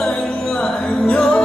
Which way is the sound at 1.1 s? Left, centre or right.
Centre.